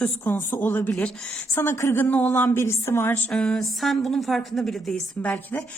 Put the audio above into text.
Söz konusu olabilir. Sana kırgınlığı olan birisi var. Sen bunun farkında bile değilsin belki de.